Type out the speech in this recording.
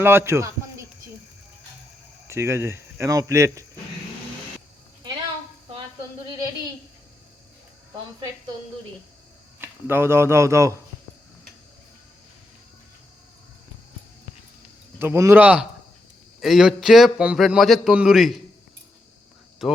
লাগাচ্ছ? মাখন দিচ্ছি। ঠিক আছে, এ নাও প্লেট। এ নাও তোমার তন্দুরি রেডি, পমফ্রেট তন্দুরি। দাও দাও দাও দাও। তো বন্ধুরা, এই হচ্ছে পমফ্রেট মাছের তন্দুরি। তো।